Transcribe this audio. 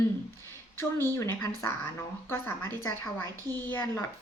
ช่วงนี้อยู่ในพรรษาเนาะก็สามารถที่จะถวายเทียนหลอด